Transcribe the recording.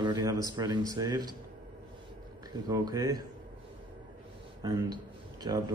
Already have a spreading saved. Click OK and job.